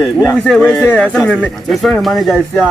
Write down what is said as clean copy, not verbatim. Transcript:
Wo sɛ ɛsɛ me friend manager si.